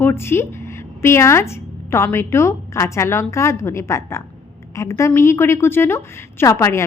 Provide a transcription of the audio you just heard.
করছি পেঁয়াজ, টমেটো, কাঁচা লঙ্কা, ধনে পাতা একদম মিহি করে কুচোনো চপারে।